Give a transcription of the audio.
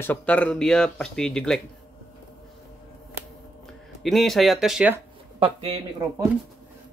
Softar dia pasti jeglek. Ini saya tes ya pakai mikrofon.